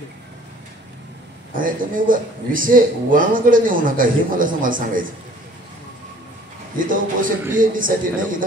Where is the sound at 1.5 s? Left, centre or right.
Right.